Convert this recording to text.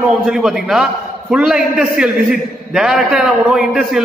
சொல்லி பார்த்தீங்கன்னா ஃபுல்லாக இண்டஸ்ட்ரியல் விசிட். டைரக்டா என்ன பண்ணுவோம், இண்டஸ்ட்ரியல்.